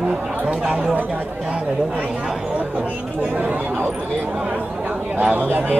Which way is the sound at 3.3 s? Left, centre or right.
Right.